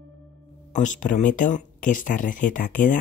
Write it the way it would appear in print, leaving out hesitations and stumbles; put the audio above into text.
Os prometo que esta receta queda